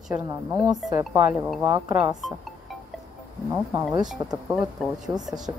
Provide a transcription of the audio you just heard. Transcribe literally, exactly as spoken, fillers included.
Черноносая, палевого окраса. Но малыш вот такой вот получился шикарный.